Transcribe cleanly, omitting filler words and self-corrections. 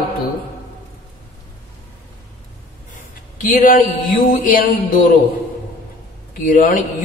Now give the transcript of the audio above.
આવતું કિરણ UN દોરો. કિરણ.